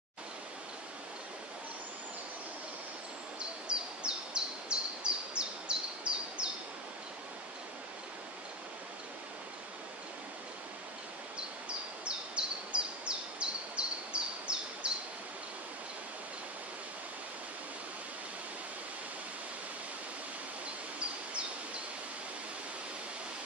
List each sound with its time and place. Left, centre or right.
3.3 s bird: right
12.0 s bird: right
21.0 s a sound: right